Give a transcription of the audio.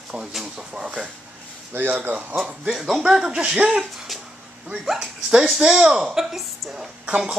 Only zoom so far. Okay. There y'all go. Oh, don't back up just yet. Let me stay still. I'm still. Come close.